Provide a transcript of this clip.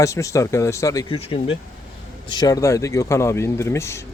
Kaçmıştı arkadaşlar. 2-3 gün bir dışarıdaydı. Gökhan abi indirmiş.